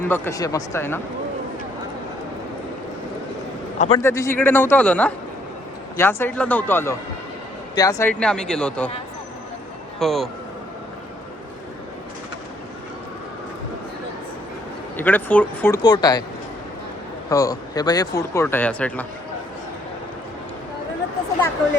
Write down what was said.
बघ कशी आहे, मस्त आहे ना. आपण त्या दिवशी इकडे नव्हतो आलो ना, या साईडला नव्हतो आलो, त्या साईडने आम्ही गेलो होतो. हो, इकडे फूड कोर्ट आहे. हो, हे बघ, हे फूड कोर्ट आहे या साईडला. तसं दाखवले.